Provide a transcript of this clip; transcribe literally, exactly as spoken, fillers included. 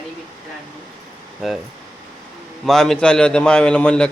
मित्रांनो. होय. मामी चालले होते, मामीला म्हणलं.